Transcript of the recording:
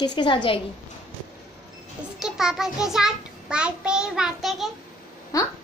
किसके साथ जाएगी? इसके पापा के साथ बाइक पे ही बैठेंगे। हाँ।